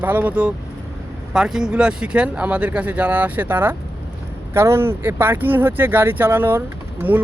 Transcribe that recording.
ভালো মতো পার্কিংগুলো শিখেন আমাদের কাছে যারা আসে তারা, কারণ এই পার্কিং হচ্ছে গাড়ি চালানোর মূল।